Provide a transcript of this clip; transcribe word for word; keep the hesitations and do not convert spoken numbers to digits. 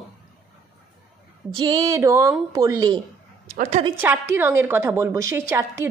যে রং পরলে, অর্থাৎ এই চারটি রঙের কথা বলবো, সেই চারটি।